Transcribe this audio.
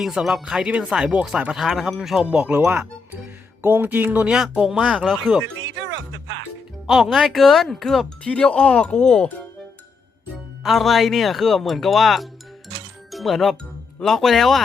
ริงสำหรับใครที่เป็นสายบวกสายปะทะนะครับท่านผู้ชมบอกเลยว่า โกงจริงตัวเนี้ยโกงมากแล้วคือแบบ The leader of the pack. ออกง่ายเกินคือแบบทีเดียวออกโอ้โหอะไรเนี่ยคือแบบเหมือนกับว่า เหมือนแบบล็อกไว้แล้วอะ